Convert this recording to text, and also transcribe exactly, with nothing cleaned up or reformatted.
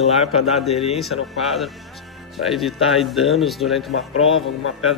Para dar aderência no quadro, para evitar aí danos durante uma prova, alguma pedra.